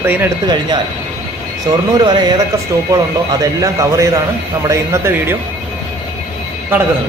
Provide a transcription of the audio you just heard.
Train എടുത്തു കഴിഞ്ഞാൽ ഷൊർണൂർ വരെ ഏതൊക്കെ സ്റ്റോപ്പുകളുണ്ടോ അതെല്ലാം കവർ ചെയ്താണ് നമ്മുടെ ഇന്നത്തെ വീഡിയോ നടക്കുന്നത്.